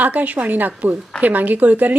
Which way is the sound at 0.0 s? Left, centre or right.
Right.